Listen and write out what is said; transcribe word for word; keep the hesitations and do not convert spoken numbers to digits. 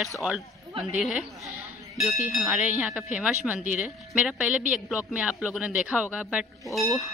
Old मंदिर है जो कि हमारे यहाँ का फेमस मंदिर है। मेरा पहले भी एक ब्लॉग में आप लोगों ने देखा होगा, बट वो।